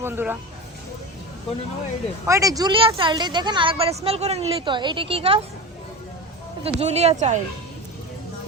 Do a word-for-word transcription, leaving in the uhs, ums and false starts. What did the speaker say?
বন্ধুরা। ওইটা Julia child, এই দেখেন, আরেকবার স্মেল করে নিলেই তো। এইটা কি গাছ? এটা জুলিয়া চাইল্ড।